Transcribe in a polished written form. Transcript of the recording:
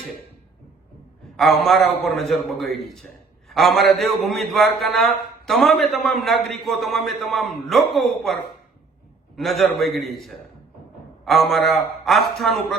છે. આ અમારા ઉપર નજર બગાડી છે. આ અમારા દેવભૂમિ દ્વારકાના તમામે તમામ નાગરિકો, તમામે તમામ લોકો ઉપર નજર બગડી છે. આ અમારા આસ્થાનું.